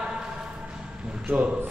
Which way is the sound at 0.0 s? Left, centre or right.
Centre.